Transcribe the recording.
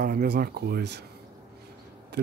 A mesma coisa.